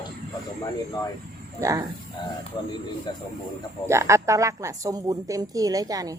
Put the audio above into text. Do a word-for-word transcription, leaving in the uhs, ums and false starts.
ผสมมานิดหน่อย จ้า อ่าส่วนอื่นๆก็สมบูรณ์ครับผม จะอัตลักษณ์น่ะ สมบูรณ์เต็มที่เลยจ้านี่